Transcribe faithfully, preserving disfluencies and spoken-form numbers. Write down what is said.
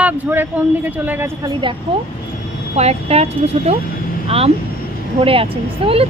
ঝরে কোন দিকে চলে গেছে খালি দেখো, কয়েকটা ছোট ছোট আম ধরে আছে, বুঝতে পারলে?